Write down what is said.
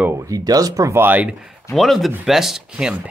He does provide one of the best